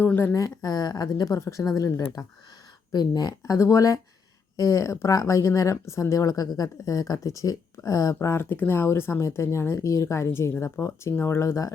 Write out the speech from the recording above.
കൊണ്ട് തന്നെ അതിന്റെ പെർഫെക്ഷൻ അതിലുണ്ട് കേട്ടോ. പിന്നെ അതുപോലെ വൈകുന്നേരം സന്ധ്യവിളക്കൊക്കെ കത്തിച്ച് പ്രാർത്ഥിക്കുന്ന ആ ഒരു സമയത്ത് തന്നെയാണ് ഈ ഒരു കാര്യം ചെയ്യുന്നത്. അപ്പോൾ ചിങ്ങവെള്ളം.